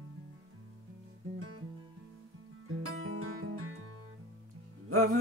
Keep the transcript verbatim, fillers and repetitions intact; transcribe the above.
Love.